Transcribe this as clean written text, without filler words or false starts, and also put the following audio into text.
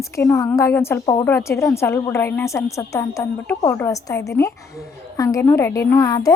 Skin. ಹಂಗಾಗಿ ಒಂದು ಸ್ವಲ್ಪ ಪೌಡ್ರ್ ಹಚ್ಚಿದ್ರೆ ಒಂದು ಸ್ವಲ್ಪ ಡ್ರೈನೆಸ್ ಅನ್ಸುತ್ತೆ ಅಂತಂದ್ಬಿಟ್ಟು ಪೌಡ್ರ್ ಹಚ್ತಾ ಇದ್ದೀನಿ. ಹಾಗೇನು ರೆಡಿನೂ ಆದೆ.